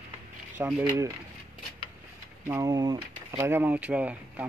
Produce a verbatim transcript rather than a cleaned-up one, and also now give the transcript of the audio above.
Sambil mau katanya mau jual.